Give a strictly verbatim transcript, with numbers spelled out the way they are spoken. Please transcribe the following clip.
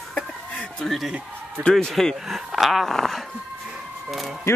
three D. three D. Ah. Uh. You.